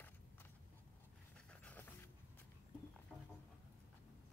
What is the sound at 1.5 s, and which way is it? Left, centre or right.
Pant, centre.